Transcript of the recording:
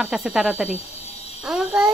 কাছে তাড়াতাড়ি।